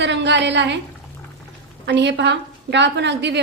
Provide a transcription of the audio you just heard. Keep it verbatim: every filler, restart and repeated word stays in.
रंग आलेला आहे आणि हे पहा, डाळ पण अगदी.